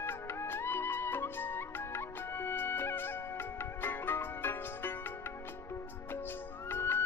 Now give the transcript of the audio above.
(no speech)